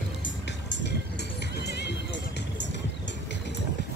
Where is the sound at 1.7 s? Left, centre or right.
Left.